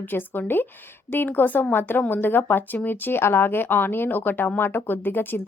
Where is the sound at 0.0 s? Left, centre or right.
Left.